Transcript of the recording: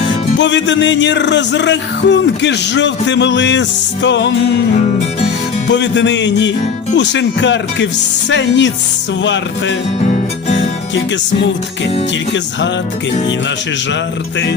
Бо віднині розрахунки жовтим листом, бо віднині у шинкарки все ніц варте, тільки смутки, тільки згадки і наші жарти.